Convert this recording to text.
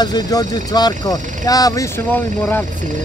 Kaže Đorđe Čvarko, ja više volim Moravci.